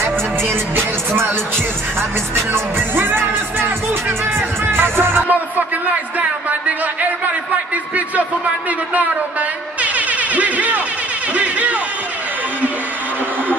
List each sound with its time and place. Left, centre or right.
0.7 s music: right
9.8 s music: right